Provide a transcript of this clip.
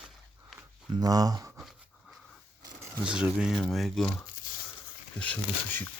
Na zrobienie mojego pierwszego sosiku.